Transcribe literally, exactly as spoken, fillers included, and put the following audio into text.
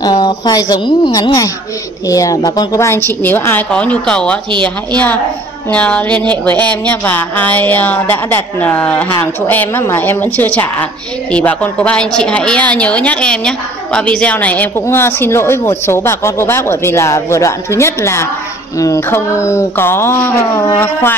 Uh, khoai giống ngắn ngày. Thì uh, bà con cô bác anh chị nếu ai có nhu cầu á, thì hãy uh, liên hệ với em nhé. Và ai uh, đã đặt uh, hàng chỗ em á, mà em vẫn chưa trả thì bà con cô bác anh chị hãy uh, nhớ nhắc em nhé. Qua video này em cũng uh, xin lỗi một số bà con cô bác, bởi vì là vừa đoạn thứ nhất là um, không có khoai.